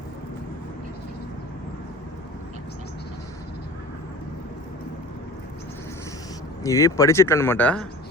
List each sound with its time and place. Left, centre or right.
6.6 s speech: centre